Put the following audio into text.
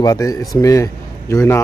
बात है, इसमें जो है ना।